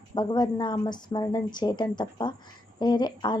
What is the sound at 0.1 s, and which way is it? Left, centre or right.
Speech, centre.